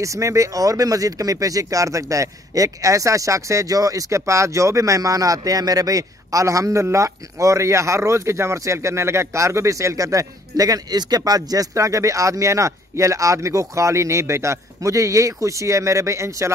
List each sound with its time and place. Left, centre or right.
0.0 s speech: right